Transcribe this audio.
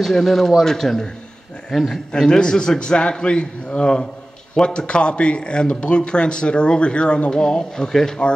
And then a Watertender. And this is exactly what the copy and the blueprints that are over here on the wall are